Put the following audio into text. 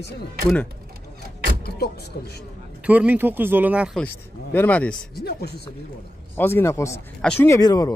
Buni 49 qilishdi. 4900 dollar narx qilishdi. Bermadingiz. Ozgina qo'shilsa berib yuboramiz. Ozgina qo'shsa. Ha, shunga berib.